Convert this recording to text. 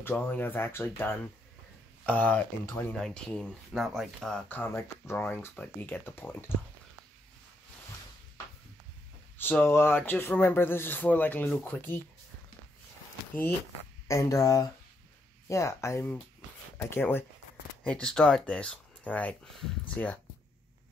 Drawing I've actually done in 2019. Not like comic drawings, but you get the point. So, just remember this is for like a little quickie. And, yeah, I can't wait to start this. Alright, see ya.